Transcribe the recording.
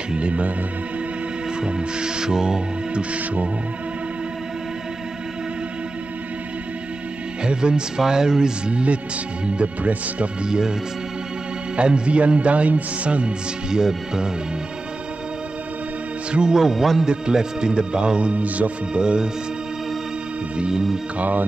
Glimmer from shore to shore. Heaven's fire is lit in the breast of the earth, and the undying suns here burn. Through a wonder cleft in the bounds of birth, the incarnate.